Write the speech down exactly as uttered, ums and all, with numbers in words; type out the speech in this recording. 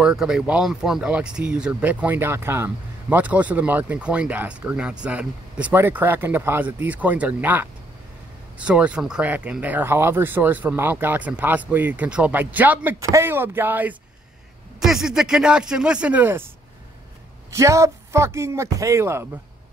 Work of a well-informed O X T user, Bitcoin dot com, much closer to the mark than CoinDesk, or not said. Despite a Kraken deposit, these coins are not sourced from Kraken. They are, however, sourced from Mount Gox and possibly controlled by Jeb McCaleb, guys. This is the connection. Listen to this. Jeb fucking McCaleb.